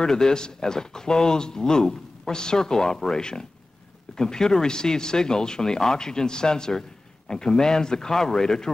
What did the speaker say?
To this as a closed loop or circle operation. The computer receives signals from the oxygen sensor and commands the carburetor to